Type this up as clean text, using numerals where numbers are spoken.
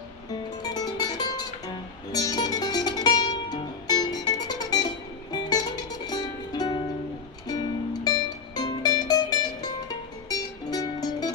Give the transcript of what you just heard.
(no speech)